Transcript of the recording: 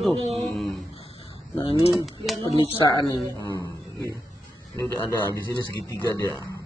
Tuh. Nah, ini penyiksaan ini. Ini udah ada di sini segitiga dia.